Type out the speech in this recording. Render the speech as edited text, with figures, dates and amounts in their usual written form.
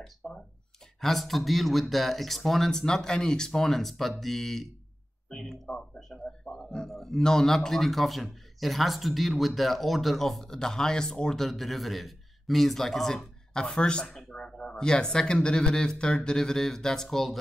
Exponent? Has to deal with the exponents, not any exponents, but the leading coefficient exponent. No, not leading coefficient. It has to deal with the order of the highest order derivative. Means like, is it a first, second derivative? Yeah, second derivative, third derivative. That's called.